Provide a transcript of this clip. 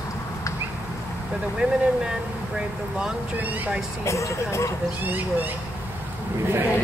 For the women and men who braved the long journey by sea to come to this new world.